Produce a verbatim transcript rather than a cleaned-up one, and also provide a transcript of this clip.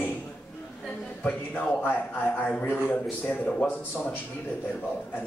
But you know, I, I, I really understand that it wasn't so much me that they loved, and